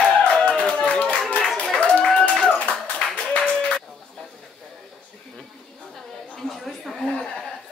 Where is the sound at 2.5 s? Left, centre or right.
Left.